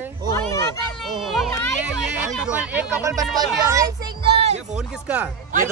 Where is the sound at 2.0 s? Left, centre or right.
Centre; by 4.6 s right.